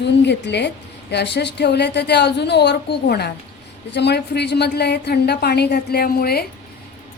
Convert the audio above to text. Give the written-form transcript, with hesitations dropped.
घेतलेत. हे असेच ठेवले तर ते अजून ओव्हरकुक होणार, त्याच्यामुळे फ्रीजमधलं हे थंड पाणी घातल्यामुळे.